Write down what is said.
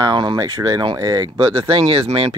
eye on them, make sure they don't egg. But the thing is, man,